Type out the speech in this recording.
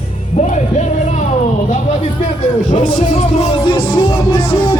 Бой, первый раунд. Аплодисменты. Ну що ж, друзі, шуму, шуму!